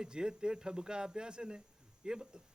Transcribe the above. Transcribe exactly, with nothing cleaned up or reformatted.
જે તે ઠબકા આપ્યા છે ને એ.